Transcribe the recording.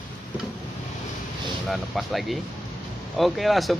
Mudah-mudahan lepas lagi. Oke lah.